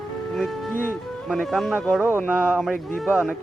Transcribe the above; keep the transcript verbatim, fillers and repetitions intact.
তুমি কি মানে কান্না করো না আমার দিবা না?